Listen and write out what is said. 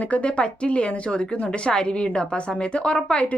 നിനക്കെന്തേ പറ്റില്ലേ എന്ന് ചോദിക്കുന്നുണ്ട് ശാരി വീണ്ടും. അപ്പോൾ ആ സമയത്ത് ഉറപ്പായിട്ടും.